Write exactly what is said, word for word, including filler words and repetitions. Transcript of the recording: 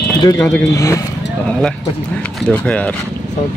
Date कहाँ तक है? देखो यार।